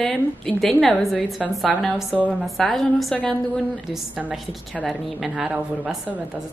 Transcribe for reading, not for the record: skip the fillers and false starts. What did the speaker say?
Zijn. Ik denk dat we zoiets van sauna of zo, of een massage of zo gaan doen. Dus dan dacht ik, ik ga daar niet mijn haar al voor wassen, want als het